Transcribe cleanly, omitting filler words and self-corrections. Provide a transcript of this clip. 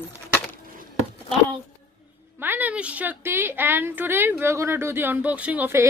My name is Shakti and today we are gonna do the unboxing of a